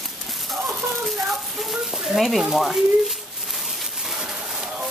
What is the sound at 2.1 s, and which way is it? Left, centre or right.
Speech, centre.